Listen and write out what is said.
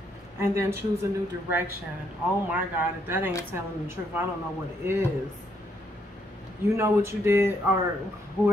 And then choose a new direction. Oh my God, if that ain't telling the truth, I don't know what is. You know what you did, or whoever.